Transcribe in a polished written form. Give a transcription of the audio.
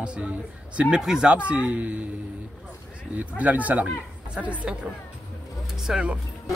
C'est méprisable, c'est vis-à-vis des salariés. Ça fait 5 ans seulement.